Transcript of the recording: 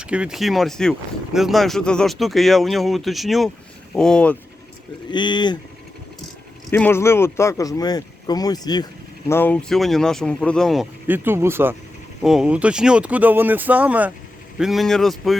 Від Хімарсів. Не знаю, що це за штуки, я у нього уточню. От. І можливо, також ми комусь їх на аукціоні нашому продамо. І тубуса. О, уточню, откуда вони саме. Він мені розповів.